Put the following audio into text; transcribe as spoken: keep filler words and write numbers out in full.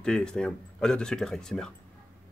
C'était un. À de suite, les c'est merde.